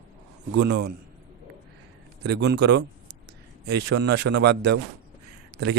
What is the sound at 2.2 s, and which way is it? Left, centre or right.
A man's voice, right.